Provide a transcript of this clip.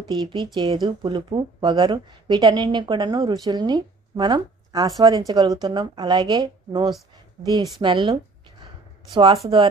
తీపి, చేదు, పులుపు, వగరు వీటన్నింటినీ కూడాను రుచుల్ని మనం ఆస్వాదించగలుగుతున్నాం. అలాగే nose, the smell, శ్వాస ద్వారా.